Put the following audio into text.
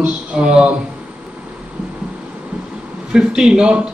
50 North.